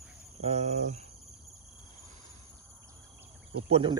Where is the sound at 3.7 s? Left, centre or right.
Centre.